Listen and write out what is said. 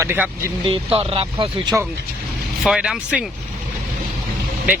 วัสดีครับ ยินดีต้อนรับเข้าสู่ช่อง ฟอยดัมซิ่ง เบรก